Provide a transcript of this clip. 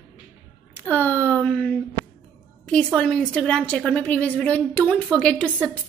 Please follow me on Instagram, check out my previous video, and don't forget to subscribe.